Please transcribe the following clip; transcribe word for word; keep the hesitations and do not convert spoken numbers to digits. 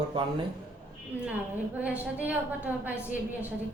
পান নাই? না ভাই, বিয়ের সাথেই অফার টফার পাইছি, বিয়ের সাথে।